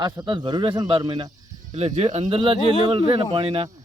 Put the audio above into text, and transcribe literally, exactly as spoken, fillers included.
આ સતત ભર્યું રહેશે ને બાર મહિના, એટલે જે અંદરના જે લેવલ રહે ને પાણીના.